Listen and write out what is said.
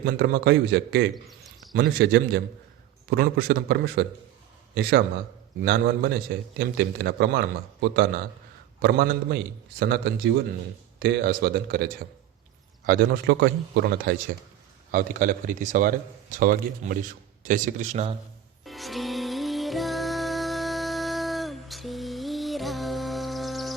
મંત્રમાં કહ્યું છે કે મનુષ્ય જેમ જેમ પૂર્ણ પુરુષોત્તમ પરમેશ્વર નિશામાં જ્ઞાનવાન બને છે, તેમ તેમ તેના પ્રમાણમાં પોતાના પરમાનંદમયી સનાતન જીવનનું તે આસ્વાદન કરે છે. આજનો શ્લોક અહીં પૂર્ણ થાય છે. આવતીકાલે ફરીથી સવારે 6 વાગ્યે મળીશું. જય શ્રી કૃષ્ણ. શ્રી રામ, શ્રી રામ.